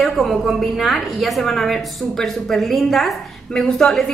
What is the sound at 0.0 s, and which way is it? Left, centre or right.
Speech, centre.